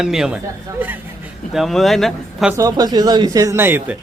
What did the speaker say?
नियम आहे. त्यामुळे आहे ना, फसवा फसवीचा विषयच नाही इथं.